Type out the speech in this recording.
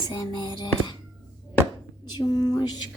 ASMR. Cumhur.